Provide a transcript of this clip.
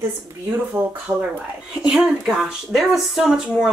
This beautiful colorway. And gosh, there was so much more.